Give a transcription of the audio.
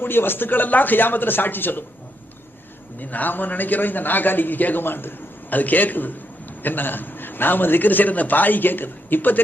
வஸ்துக்கள் எல்லாம் கியாமத்துல சாட்சி சொல்லும். நாம நினைக்கிறோம் இந்த நாக்காளிக்கு கேட்க மாட்டேன், அது கேட்குது. என்ன நாம திக்ர் செய்யற இந்த பாய் கேட்குது. இப்ப.